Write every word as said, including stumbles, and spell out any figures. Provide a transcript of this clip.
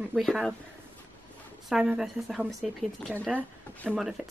We have Simon versus the Homo sapiens Agenda and What If It's